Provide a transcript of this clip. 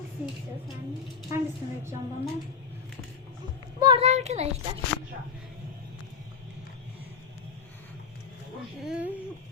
Hangisini istiyorsun anne? Hangisini vereceğim bana? Bu arada arkadaşlar.